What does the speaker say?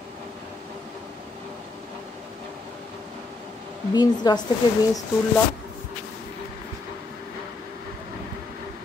Beans গাছ থেকে beans তুললাম।